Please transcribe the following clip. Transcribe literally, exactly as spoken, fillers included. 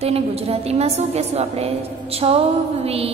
તો એને ગુજરાતીમાં શું કહેશું આપણે? છવ્વીસ.